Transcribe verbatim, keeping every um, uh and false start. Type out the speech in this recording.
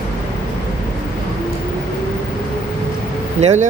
เร็วเร็ว.